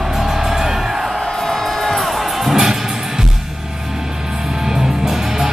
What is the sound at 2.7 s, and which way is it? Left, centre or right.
Music, centre.